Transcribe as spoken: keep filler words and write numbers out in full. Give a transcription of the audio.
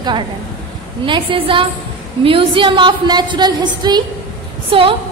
Garden. Next is a Museum of Natural History. So.